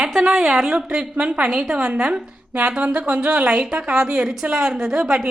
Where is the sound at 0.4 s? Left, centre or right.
Centre.